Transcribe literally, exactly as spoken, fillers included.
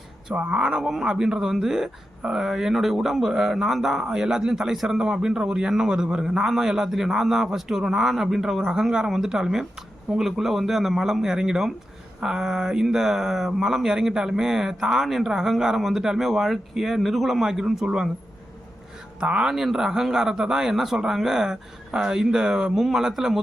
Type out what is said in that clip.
So ஆணவம் அப்படின்றது வந்து என்னுடைய உடம்பு, நான் தான் எல்லாத்துலேயும் தலை சிறந்தவன் அப்படின்ற ஒரு எண்ணம் வருது பாருங்கள். நான் தான் எல்லாத்துலேயும், நான் தான் ஃபஸ்ட்டு வருவேன், நான் அப்படின்ற ஒரு அகங்காரம் வந்துட்டாலுமே உங்களுக்குள்ளே வந்து அந்த மலம் இறங்கிடும். இந்த மலம் இறங்கிட்டாலுமே தான் என்ற அகங்காரம் வந்துட்டாலுமே வாழ்க்கையை நிர்குலமாக்கிடும்னு சொல்லுவாங்க. தான் என்ற அகங்காரத்தை தான் என்ன சொல்கிறாங்க, இந்த மும்மலத்தில்.